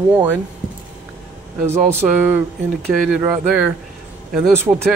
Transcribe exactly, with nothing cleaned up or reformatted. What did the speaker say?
One is also indicated right there, and this will tell